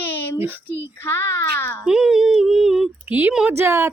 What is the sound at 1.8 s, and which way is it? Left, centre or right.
Speech, centre.